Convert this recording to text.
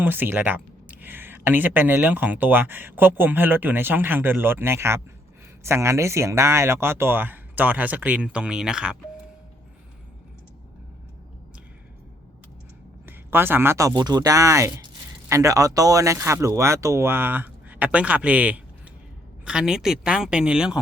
หมด 4 ระดับ อันนี้จะเป็นในเรื่องของตัวควบคุมให้รถอยู่ในช่องทางเดินรถนะครับ สั่งงานด้วยเสียงได้แล้วก็ตัวจอทัชสกรีนตรงนี้นะครับ ก็สามารถต่อบลูทูธได้ Android Auto นะครับ หรือว่าตัว Apple CarPlay คันนี้ติดตั้งเป็นในเรื่องของ